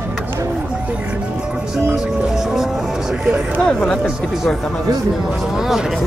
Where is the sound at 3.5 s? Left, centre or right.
Centre.